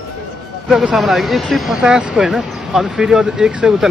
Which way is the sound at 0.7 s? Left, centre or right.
Centre.